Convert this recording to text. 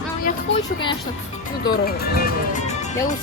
Ну, я хочу, конечно, ну, дорого. Я лучше.